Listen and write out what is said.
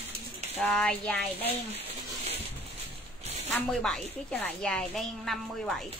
Rồi dài đen 57 kg trở lại, dài đen 57.